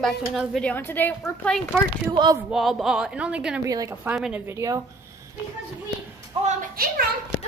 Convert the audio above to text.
Back to another video, and today we're playing part 2 of Wall Ball, and only gonna be like a 5-minute video. Because we, Ingram,